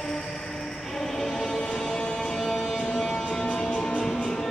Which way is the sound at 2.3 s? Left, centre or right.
Centre.